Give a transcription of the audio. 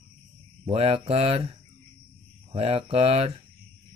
বয়াকার হয়াকার।